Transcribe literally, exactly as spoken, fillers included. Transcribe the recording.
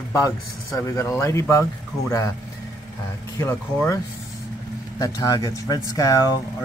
Bugs. So we've got a ladybug called a, a Chilocorus that targets red scale,